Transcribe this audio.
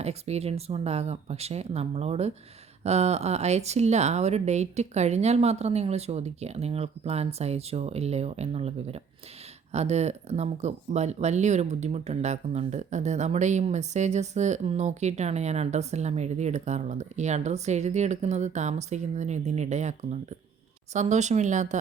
Experience കൊണ്ടാകാം. പക്ഷേ നമ്മളോട് അയച്ചില്ല, ആ ഒരു ഡേറ്റ് കഴിഞ്ഞാൽ മാത്രം നിങ്ങൾ ചോദിക്കുക, നിങ്ങൾക്ക് പ്ലാൻസ് അയച്ചോ ഇല്ലയോ എന്നുള്ള വിവരം. അത് നമുക്ക് വലിയൊരു ബുദ്ധിമുട്ടുണ്ടാക്കുന്നുണ്ട്. അത് നമ്മുടെ ഈ മെസ്സേജസ് നോക്കിയിട്ടാണ് ഞാൻ അഡ്രസ്സെല്ലാം എഴുതിയെടുക്കാറുള്ളത്. ഈ അഡ്രസ്സ് എഴുതിയെടുക്കുന്നത് താമസിക്കുന്നതിന് ഇതിനിടയാക്കുന്നുണ്ട്. സന്തോഷമില്ലാത്ത.